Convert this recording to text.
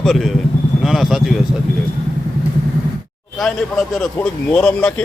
બરાબર છે. ના ના, સાચી વાત, સાચી વાત. કાંઈ નહીં, પણ અત્યારે થોડીક મોરમ નાખી.